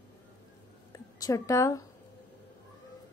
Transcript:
छठा।